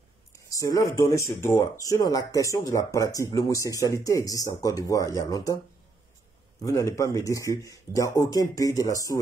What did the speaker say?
C'est leur donner ce droit. Sinon, la question de la pratique, l'homosexualité existe en Côte d'Ivoire il y a longtemps. Vous n'allez pas me dire qu'il n'y a aucun pays de la sous.